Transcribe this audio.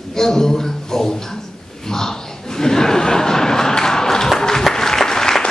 E allora vota male.